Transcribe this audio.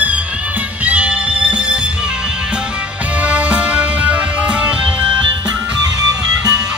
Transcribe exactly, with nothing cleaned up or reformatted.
(no speech)